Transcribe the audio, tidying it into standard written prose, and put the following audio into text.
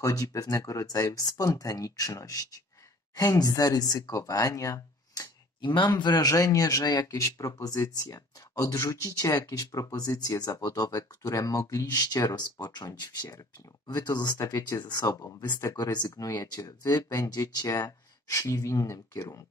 Wchodzi pewnego rodzaju spontaniczność, chęć zaryzykowania i mam wrażenie, że jakieś propozycje, odrzucicie jakieś propozycje zawodowe, które mogliście rozpocząć w sierpniu. Wy to zostawiacie za sobą, wy z tego rezygnujecie, wy będziecie szli w innym kierunku.